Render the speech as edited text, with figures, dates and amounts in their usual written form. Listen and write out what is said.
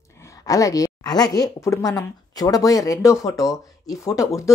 అలాగే ఇప్పుడు మనం చూడబోయే రెండో ఫోటో, ఈ ఫోటో ఉర్దూ.